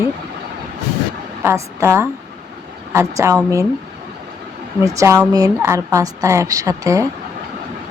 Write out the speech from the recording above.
Pasta আর chowmein. আমি chowmein আর pasta একসাথে।